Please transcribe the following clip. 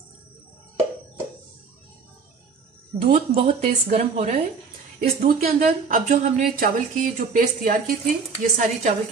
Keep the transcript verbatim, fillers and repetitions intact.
दूध बहुत तेज गर्म हो रहा है। इस दूध के अंदर अब जो हमने चावल की जो पेस्ट तैयार की थी, ये सारी चावल।